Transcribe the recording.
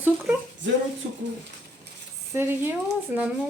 Цукру? Zero цукру. Серйозно? Ну.